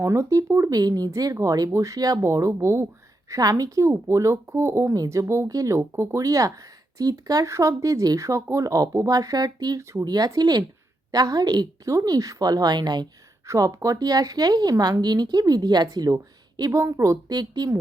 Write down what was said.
অনতিপূর্বে নিজের ঘরে বসিয়া বড় বউ স্বামীকে উপলক্ষ ও মেজ বউকে লক্ষ্য করিয়া চিৎকার শব্দে যে সকল অপভাষার তীর ছুড়িয়াছিলেন, তাহার একটিও নিষ্ফল হয় নাই। সবকটি আসিয়াই হেমাঙ্গিনীকে বিঁধিয়াছিল এবং প্রত্যেকটি।